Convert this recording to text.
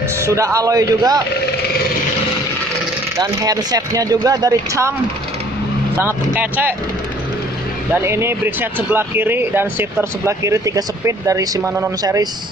Sudah alloy juga. Dan handsetnya juga dari Cam, sangat kece. Dan ini brake set sebelah kiri dan shifter sebelah kiri 3 speed dari Shimano non series.